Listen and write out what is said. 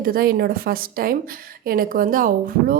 இதுதான் என்னோடய first time. எனக்கு வந்து அவ்வளோ.